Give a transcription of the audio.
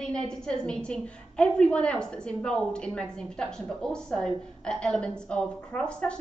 Editors, meeting everyone else that's involved in magazine production, but also elements of Craftstash.